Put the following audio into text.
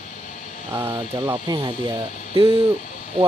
Cov laus pheej hais tias twb ua.